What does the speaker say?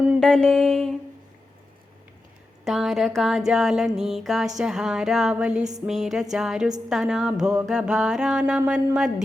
കുണ്ഡലേ. താരകാജാലനീകാശഹാരാവലിസ്മേരചാരുസ്തനാഭോഗഭാരാനമന്മധ്യ.